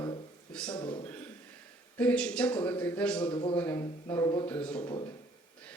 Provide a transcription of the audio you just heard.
І все було. Те відчуття, коли ти йдеш з задоволенням на роботу і з роботи.